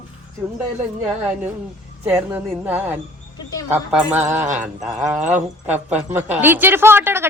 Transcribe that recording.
ചുണ്ടലും ഞാനും ചേർന്ന് നിന്നാൽ കപ്പമാന്താം കപ്പമാ. ടീച്ചർ ഫോട്ടോ എടുക്ക.